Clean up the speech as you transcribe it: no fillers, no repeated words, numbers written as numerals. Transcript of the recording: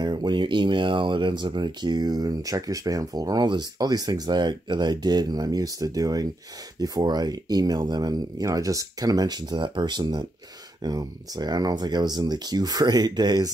When you email, it ends up in a queue, and check your spam folder, and all these things that I did and I'm used to doing before I email them. And, you know, I just kind of mentioned to that person that, you know, it's like, I don't think I was in the queue for 8 days.